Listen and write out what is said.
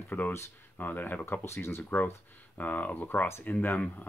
For those that have a couple seasons of growth of lacrosse in them.